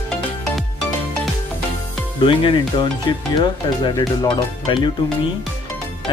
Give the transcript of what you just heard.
Doing an internship here has added a lot of value to me.